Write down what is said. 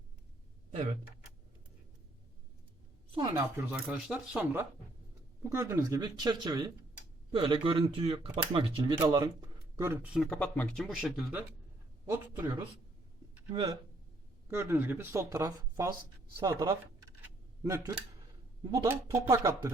Evet. Sonra ne yapıyoruz arkadaşlar? Sonra bu gördüğünüz gibi çerçeveyi böyle görüntüyü kapatmak için, vidaların görüntüsünü kapatmak için bu şekilde oturtuyoruz. Ve gördüğünüz gibi sol taraf faz, sağ taraf nötr. Bu da toprak hattı.